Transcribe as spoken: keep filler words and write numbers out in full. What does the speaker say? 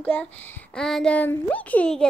And um, make sure you get.